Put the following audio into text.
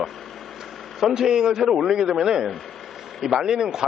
썬팅을 새로 올리게 되면은 이 말리는